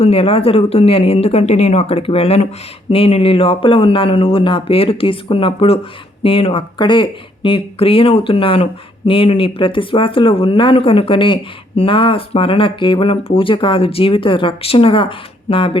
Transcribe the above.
ఎలా జరుగుతుంది అని. ఎందుకంటే నేను అక్కడికి వెళ్ళను. నేను నీ లోపల ఉన్నాను. నువ్వు నా పేరు తీసుకున్నప్పుడు నేను అక్కడే నీ క్రియనవుతున్నాను. నేను నీ ప్రతి శ్వాసలో ఉన్నాను కనుకనే నా స్మరణ కేవలం పూజ కాదు, జీవిత రక్షణగా నా.